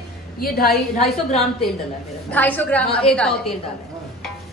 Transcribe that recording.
ये 250 ग्राम तेल डाला है मेरा। 250 ग्राम। हाँ, एक पाव तेल डाला है।